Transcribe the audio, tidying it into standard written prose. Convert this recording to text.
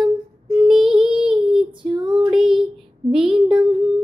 നീ ചൂടി വീണ്ടും.